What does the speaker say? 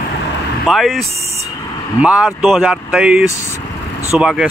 22 मार्च 2023 सुबह के।